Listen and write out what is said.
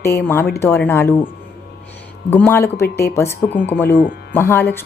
మామిడి తోరణాలు, గుమ్మాలకు పెట్టే పసుపు కుంకుమలు, మహాలక్ష్మి.